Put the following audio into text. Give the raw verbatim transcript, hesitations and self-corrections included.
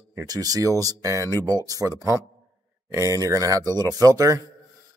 Your two seals and new bolts for the pump. And you're gonna have the little filter.